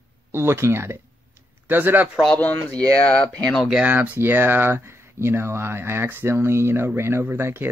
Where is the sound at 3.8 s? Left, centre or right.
Right.